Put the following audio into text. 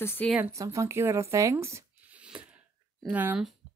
To see and some funky little things. No.